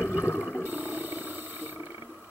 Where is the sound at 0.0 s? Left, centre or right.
Right.